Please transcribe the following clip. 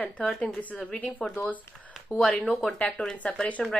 And third thing, this is a reading for those who are in no contact or in separation.